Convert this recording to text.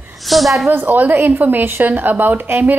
So that was all the information about Emirates.